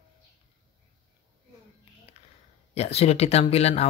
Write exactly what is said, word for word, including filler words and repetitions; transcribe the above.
Ya, sudah di tampilan.